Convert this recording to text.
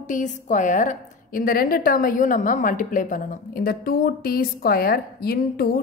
T square இந்த ரெண்டு டேர்மையும் நம்ம மல்டிப்ளை பண்ணணும். இந்த 2t square into.